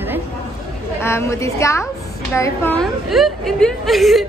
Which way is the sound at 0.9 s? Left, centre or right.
Centre.